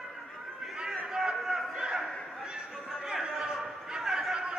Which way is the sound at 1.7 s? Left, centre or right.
Centre.